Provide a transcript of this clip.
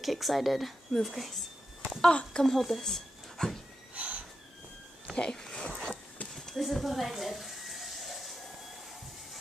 Excited. Move, Grace. Ah, oh, come hold this. Okay. This is what I did.